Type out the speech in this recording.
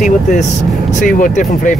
See what different flavors.